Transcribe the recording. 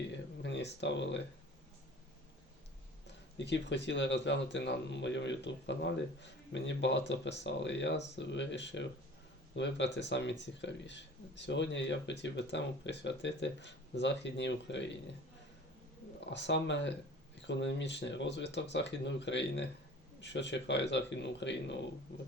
Мені ставили, які б хотіли розглянути на моєму YouTube каналі, мені багато писали. Я вирішив вибрати самі цікавіші. Сьогодні я б хотів би тему присвятити Західній Україні, а саме економічний розвиток Західної України, що чекає Західну Україну в